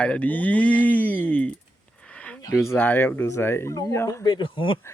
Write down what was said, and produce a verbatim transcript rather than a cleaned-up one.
แล้วดี ดูซ้ายครับดูซ้าย ดูเบ็ด